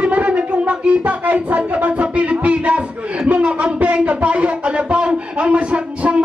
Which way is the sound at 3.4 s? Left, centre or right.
Right.